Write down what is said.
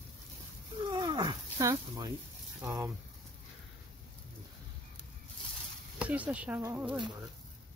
Huh? I might. Use the shovel. Don't worry about it.